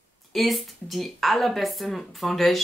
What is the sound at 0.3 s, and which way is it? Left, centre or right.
Speech, centre.